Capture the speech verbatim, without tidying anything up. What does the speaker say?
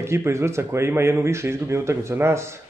Ekipa iz Vršca koja ima jednu više izgubljenu utakmicu od nas.